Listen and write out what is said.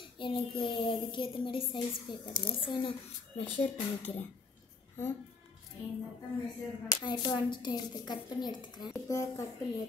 எனக்கு அதுக்கேற்ற மாதிரி சைஸ் பேப்பர் இல்லை. ஸோ நான் மெஷர் பண்ணிக்கிறேன். நான் இப்போ வந்துட்டு இப்போ கட் பண்ணி எடுத்துக்கிறேன். இப்போ கட் பண்ணி.